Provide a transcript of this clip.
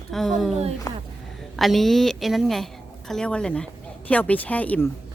เออ คนเลยแบบ อันนี้ไอ้นั่นไงเขาเรียกว่าอะไรนะ ที่เอาไปแช่อิ่ม